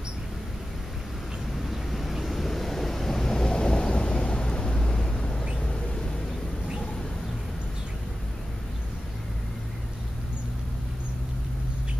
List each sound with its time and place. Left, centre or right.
1.7 s wind noise: centre; by 5.2 s left